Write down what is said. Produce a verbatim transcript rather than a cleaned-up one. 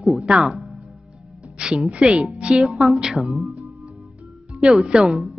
古道，情醉皆荒城。又送。